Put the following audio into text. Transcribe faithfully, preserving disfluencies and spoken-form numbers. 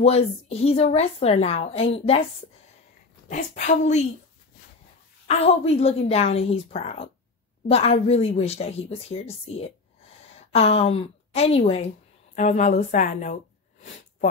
Was he's a wrestler now, and that's that's probably, I hope he's looking down and he's proud. But I really wish that he was here to see it. Um, anyway, that was my little side note.